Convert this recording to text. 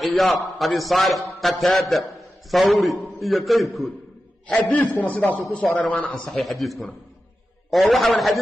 Ciyaad, Abi Saalix, Qataada, Thawri iyo qayrkood. Xadiidkuna sidaasuu ku soo areer, waana ansaxay xadiidkuna oo waxa.